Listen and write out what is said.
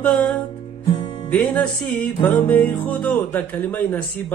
Бенасибам, эй Худо. Дар калимаи насиб.